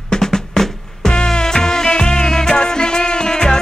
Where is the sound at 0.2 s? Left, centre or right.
Centre.